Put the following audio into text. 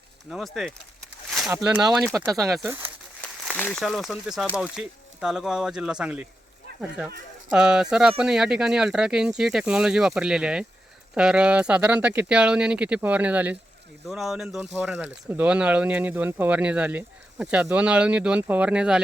नमस्ते. आपलं नाव आणि पत्ता सांगा सर. मी विशाल वसंत पिसाळ, बावची, तालुका वाळवा, जिल्हा सांगली. अच्छा, सर, आपण या ठिकाणी अल्ट्राकेनची टेक्नॉलॉजी वापरलेली आहे, तर साधारणतः किती आळवणी आणि किती फवारणी झाली? एक दोन आळवणी आणि दोन फवारण्या झाल्या सर. दोन आळवणी आणि दोन फवारणी झाली. अच्छा, दोन आळवणी दोन फवारणी झाल्या.